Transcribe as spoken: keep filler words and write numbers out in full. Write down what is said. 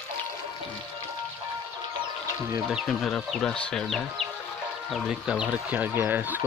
ये देखिए मेरा पूरा शेड है, अभी कवर किया गया है इसको।